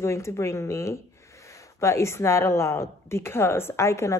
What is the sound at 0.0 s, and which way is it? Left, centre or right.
Speech, left.